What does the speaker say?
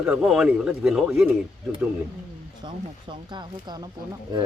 ก็งอนี่มันก็จะเป็นหกอีนี่จุ่มๆนี่ 26 29คือเก่าเนาะปู่เนาะ เอ